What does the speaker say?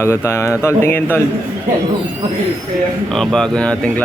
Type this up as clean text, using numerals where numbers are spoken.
Bago tayo, ano, tol, tingin tol. Mga bago nating.